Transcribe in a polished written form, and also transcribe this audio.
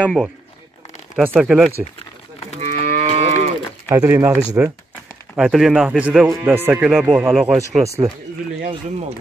Ham bor. Dastavkalarchi? Aytilgan narx ichida. Aytilgan narx ichida dastavkalar bor, aloqaga chiqarasizlar. Uzilgan uzun mol.